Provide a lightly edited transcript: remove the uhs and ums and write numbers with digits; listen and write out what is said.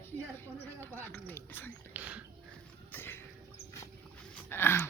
আর কোনো জায়গা বাদ নেই।